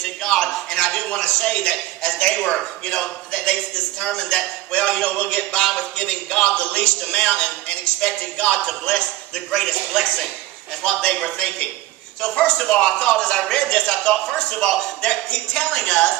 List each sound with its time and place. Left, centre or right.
0.0 s a man's voice: centre
10.8 s speech: centre